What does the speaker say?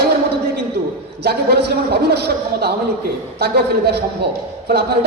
এর মধ্য দিয়ে কিন্তু যাকে বলেছিলাম অবিনশ্বর ক্ষমতা আওয়ামী লীগকে, তাকেও ফেলে দেওয়া সম্ভব। ফলে আপনার।